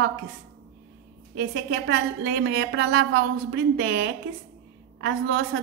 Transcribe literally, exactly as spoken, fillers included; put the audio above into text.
Esse aqui é pra, é pra lavar os blindex, as louças.